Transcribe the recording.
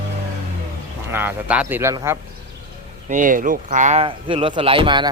สตาร์ทติดแล้วนะครับ นี่ลูกค้าขึ้นรถสไลด์มานะ